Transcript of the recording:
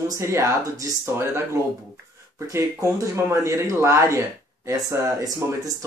Um seriado de história da Globo. Porque conta de uma maneira hilária esse momento histórico.